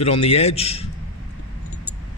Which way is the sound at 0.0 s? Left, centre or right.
Centre.